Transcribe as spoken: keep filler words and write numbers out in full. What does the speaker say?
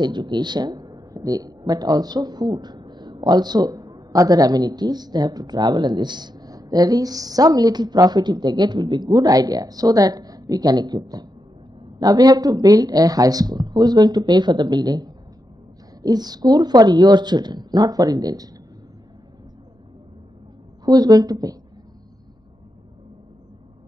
Education, they, but also food, also other amenities. They have to travel and this. There is some little profit if they get will be good idea so that we can equip them. Now we have to build a high school. Who is going to pay for the building? It's school for your children, not for Indian children. Who is going to pay?